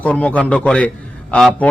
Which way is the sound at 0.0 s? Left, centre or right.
Centre.